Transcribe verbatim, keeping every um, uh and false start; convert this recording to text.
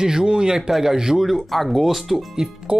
De junho, aí pega julho, agosto e